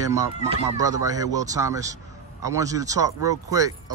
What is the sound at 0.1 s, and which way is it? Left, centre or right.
Speech, centre.